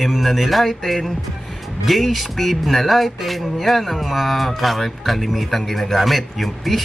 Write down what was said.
Na Nilighten, J-Speed na Lighten, yan ang mga kalimitang ginagamit. Yung